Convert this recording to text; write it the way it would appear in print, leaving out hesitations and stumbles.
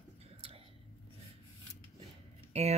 And